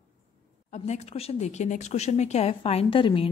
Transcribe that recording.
अब next question देखिए, next question में क्या है, find the